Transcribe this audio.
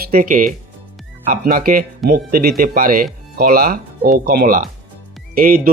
থেকে আপনাকে মুক্তি দিতে পারে কলা ও কমলা। এই।